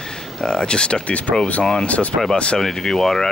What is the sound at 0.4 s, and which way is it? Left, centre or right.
Speech, left.